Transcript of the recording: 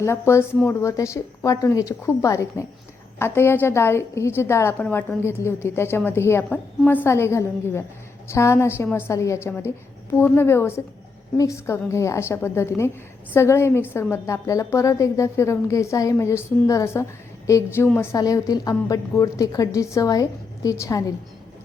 Pulse मोडवर त्याची वाटून घ्यायची, खूप बारीक नाही. आता या ज्या डाळ, ही जी डाळ आपण वाटून घेतली होती त्याच्यामध्ये हे आपण मसाले घालून घेऊया. छान असे मसाले याच्यामध्ये पूर्ण व्यवस्थित मिक्स करून घेऊया. अशा पद्धतीने सगळं हे मिक्सरमधनं आपल्याला परत एकदा फिरवून घ्यायचं आहे, म्हणजे सुंदर असं एकजीव मसाले होतील, आंबट गोड तिखट जी चव आहे ती छान येईल.